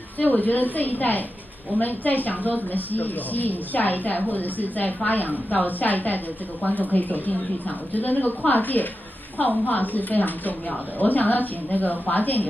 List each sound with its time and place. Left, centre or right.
0.2 s a woman's voice: left